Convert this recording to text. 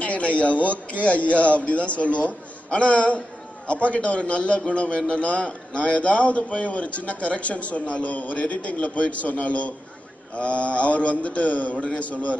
ஐயா ஓகே ஐயா அப்படிதான் சொல்லுவோம். ஆனால் அப்பா கிட்ட ஒரு நல்ல குணம் என்னன்னா, நான் ஏதாவது போய் ஒரு சின்ன கரெக்ஷன் சொன்னாலோ ஒரு எடிட்டிங்கில் போயிட்டு சொன்னாலோ அவர் வந்துட்டு உடனே சொல்லுவார்.